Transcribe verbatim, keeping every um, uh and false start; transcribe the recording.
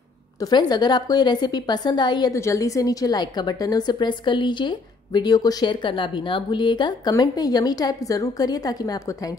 तो फ्रेंड्स, अगर आपको ये रेसिपी पसंद आई है तो जल्दी से नीचे लाइक का बटन है उसे प्रेस कर लीजिए। वीडियो को शेयर करना भी ना भूलिएगा। कमेंट में यमी टाइप ज़रूर करिए ताकि मैं आपको thank